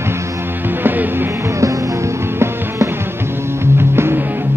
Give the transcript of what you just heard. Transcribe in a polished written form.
Crazy kids.